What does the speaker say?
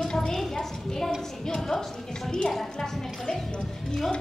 Otra de ellas era el señor Loxley, que solía dar clase en el colegio, y